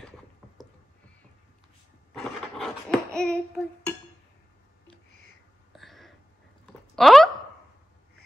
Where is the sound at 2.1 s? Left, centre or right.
Centre.